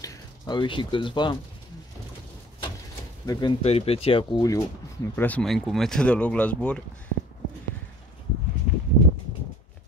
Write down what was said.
Au ieșit câțiva. De când peripeția cu Uliu nu prea se mai încumetă deloc la zbor.